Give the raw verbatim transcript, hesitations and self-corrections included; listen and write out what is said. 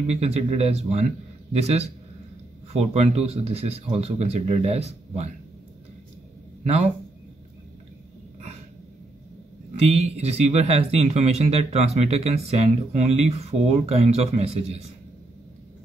Be considered as one. This is four point two, so this is also considered as one. Now the receiver has the information that transmitter can send only four kinds of messages.